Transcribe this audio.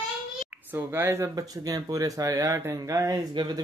So guys अब बज चुके हैं पूरे 8:30 एंड गाइस।